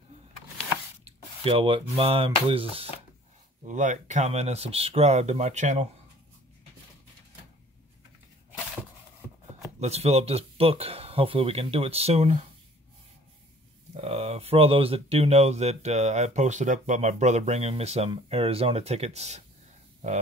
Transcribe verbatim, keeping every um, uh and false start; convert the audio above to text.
If y'all wouldn't mind, please like, comment, and subscribe to my channel. Let's fill up this book. Hopefully we can do it soon. Uh, for all those that do know that uh, I posted up about my brother bringing me some Arizona tickets. Uh,